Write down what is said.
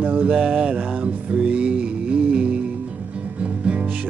Know that I'm free.